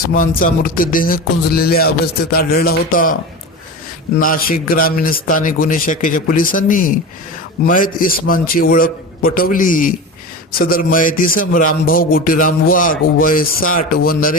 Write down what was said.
इसमांचा मृतदेह कुंजलेल्या अवस्थेत आढळला होता. नाशिक ग्रामीण स्थानिक गुन्हे शाखेच्या पोलिसांनी मयत इस्मांची ओळख पटवली. सदर मयत इसम रामभाऊ गोटीराम वाघ, वय 60 व नरे.